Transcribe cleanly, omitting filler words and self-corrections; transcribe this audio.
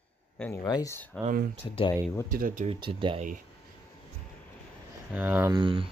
Anyways, today, what did I do today?